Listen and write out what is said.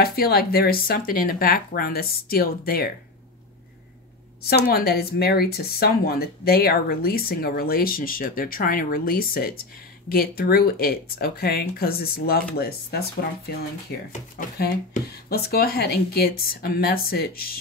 I feel like there is something in the background that's still there. Someone that is married to someone that they are releasing a relationship. They're trying to release it, get through it, okay? Because it's loveless. That's what I'm feeling here, okay? Let's go ahead and get a message.